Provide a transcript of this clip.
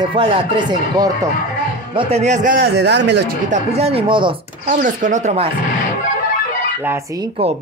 Se fue a la 3 en corto. No tenías ganas de dármelo, chiquita. Pues ya ni modos. Vámonos con otro más. La 5.